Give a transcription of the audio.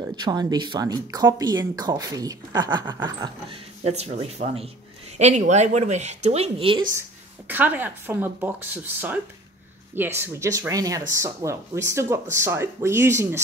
Try and be funny. Copy and coffee. That's really funny. Anyway, what we're doing is a cutout from a box of soap. Yes, we just ran out of soap. Well, we still got the soap. We're using the